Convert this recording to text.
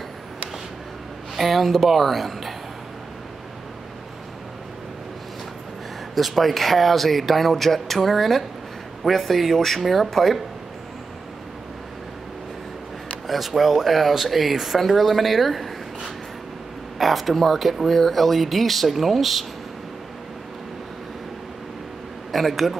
And the bar end. This bike has a Dynojet tuner in it with a Yoshimura pipe, as well as a fender eliminator, aftermarket rear LED signals, and a good